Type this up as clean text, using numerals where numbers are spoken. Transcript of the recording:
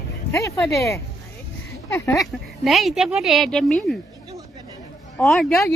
Hej på det. Nej, inte på det, det är min. Ja, jag.